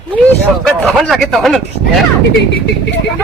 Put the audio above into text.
সবকে যখন লাগে তখন উঠিস না।